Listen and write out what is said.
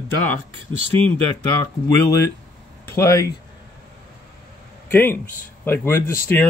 Dock, the Steamdeck dock, will it play games? Like, would the steering